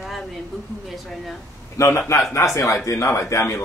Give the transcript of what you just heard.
I'm in buku mess right now. No, not saying like that. Not like that. I mean.